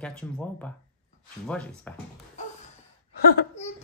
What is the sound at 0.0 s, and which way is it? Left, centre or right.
Speech, centre.